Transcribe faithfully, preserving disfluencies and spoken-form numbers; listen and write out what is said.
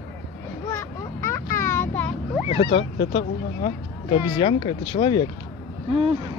Это, это, а, это обезьянка, это человек.